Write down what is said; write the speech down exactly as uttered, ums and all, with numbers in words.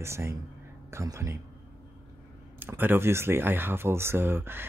The same company. But obviously I have also